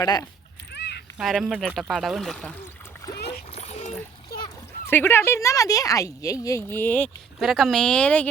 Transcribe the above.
അവിടെ വരമ്പുണ്ട് കേട്ടോ, പടവുണ്ട് കേട്ടോ. ശ്രീകുട്ടി അവിടെ ഇരുന്നാൽ മതിയേ. അയ്യയ്യേ, ഇവരൊക്കെ മേലെ.